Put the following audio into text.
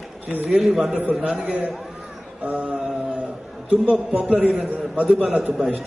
She is really wonderful. ನನಗೆ ತುಂಬಾ popular hero Madhubala ತುಂಬಾ ಇಷ್ಟ.